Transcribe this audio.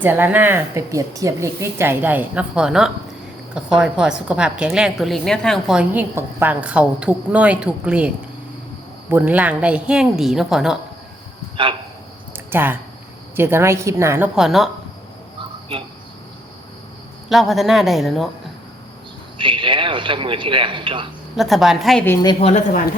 จารณาไปเปรียบเทียบเลขในใจได้เนาะพ่อเนาะ ก็ขอให้พ่อสุขภาพแข็งแรง ตัวเลขแนวทางพ่อเฮงๆ ปังๆ เข้าทุกน้อยทุกเลข บนล่างได้แฮงดีเนาะพ่อเนาะ ครับ จ้า เจอกันใหม่คลิปหน้าเนาะพ่อเนาะ ครับ ลาวพัฒนาได้แล้วเนาะ ได้แล้ว แต่มื้อที่แรกจ้ะ รัฐบาลไทยเป็นไงพ่อ รัฐบาลไทย